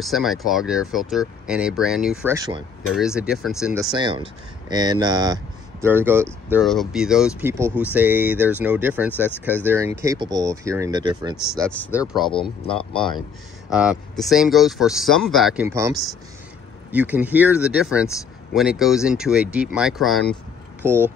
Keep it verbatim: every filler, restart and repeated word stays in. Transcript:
Semi-clogged air filter and a brand new fresh one. There is a difference in the sound. And uh, there go, there will be those people who say there's no difference. That's because they're incapable of hearing the difference. That's their problem, not mine. Uh, the same goes for some vacuum pumps. You can hear the difference when it goes into a deep micron pull.